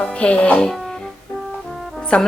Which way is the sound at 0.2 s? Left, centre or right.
Left.